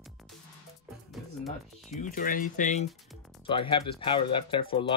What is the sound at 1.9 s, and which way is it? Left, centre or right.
Speech, left.